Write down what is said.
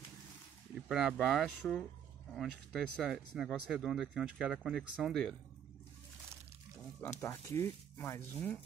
E para baixo, onde que está esse negócio redondo aqui, onde que era a conexão dele. Então, vamos plantar aqui mais um.